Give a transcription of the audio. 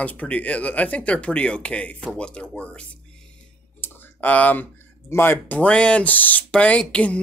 Pretty. I think they're pretty okay for what they're worth. My brand spanking